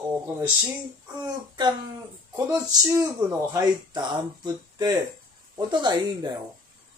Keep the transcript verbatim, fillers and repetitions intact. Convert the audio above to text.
この真空管、このチューブの入ったアンプって音がいいんだよ。